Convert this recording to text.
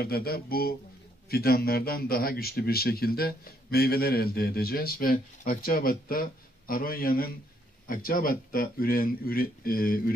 Da bu fidanlardan daha güçlü bir şekilde meyveler elde edeceğiz ve Akçaabat'ta Aronya'nın Akçaabat'ta.